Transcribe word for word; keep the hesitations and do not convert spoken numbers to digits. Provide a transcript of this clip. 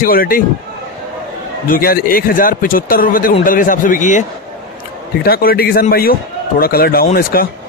Quality जो कि आज एक हजार पिचहत्तर रुपये क्विंटल के हिसाब से बिकी है। ठीक ठाक क्वालिटी किसान भाइयों, थोड़ा कलर डाउन है इसका।